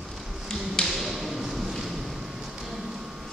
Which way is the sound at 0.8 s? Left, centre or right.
Centre.